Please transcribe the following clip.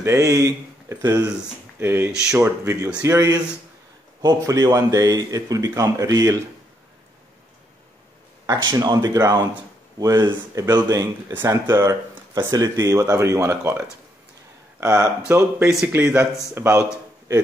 Today it is a short video series. Hopefully one day it will become a real action on the ground with a building, a center, facility, whatever you want to call it. So basically that's about it.